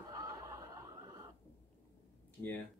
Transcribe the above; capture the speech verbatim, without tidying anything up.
Yeah.